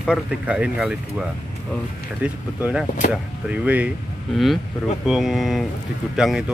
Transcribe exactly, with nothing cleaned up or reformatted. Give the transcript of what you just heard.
Over tiga in kali dua. Oh. Jadi sebetulnya sudah three way. Hmm. Berhubung di gudang itu.